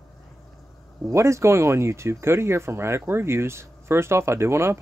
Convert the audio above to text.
What is going on YouTube? Cody here from Radical Reviews. First off, I do want to